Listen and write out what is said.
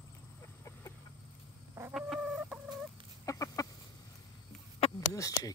This chicken.